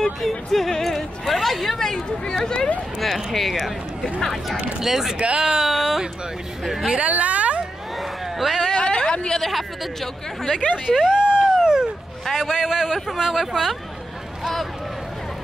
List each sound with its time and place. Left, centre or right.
0.0 s speech: centre
3.0 s a man's voice: centre
5.4 s a man's voice: centre
7.0 s a woman's voice: right
8.4 s speech: centre
8.7 s a sound: left
9.4 s speech: centre
10.9 s a sound: centre
12.4 s a man's voice: centre